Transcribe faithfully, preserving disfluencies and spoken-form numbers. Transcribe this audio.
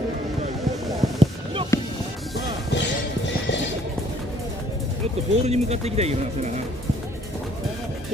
もっとボールに向かっていきたいけどな、そらな。